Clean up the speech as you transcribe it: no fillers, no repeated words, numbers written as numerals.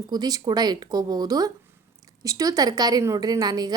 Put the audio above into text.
ಕುದಿಸಿ ಕೂಡ ಇಟ್ಕೋಬೋದು. ಇಷ್ಟು ತರಕಾರಿ ನೋಡ್ರಿ ನಾನೀಗ.